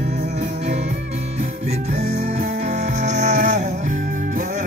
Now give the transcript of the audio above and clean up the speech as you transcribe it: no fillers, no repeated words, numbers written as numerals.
Beta.